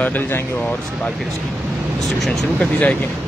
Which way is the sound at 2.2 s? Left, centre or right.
Centre.